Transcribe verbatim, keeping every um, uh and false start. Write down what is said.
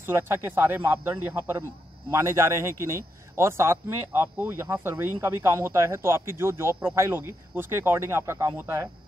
सुरक्षा के सारे मापदंड यहाँ पर माने जा रहे हैं कि नहीं, और साथ में आपको यहाँ सर्वेइंग का भी काम होता है, तो आपकी जो जॉब प्रोफाइल होगी उसके अकॉर्डिंग आपका काम होता है।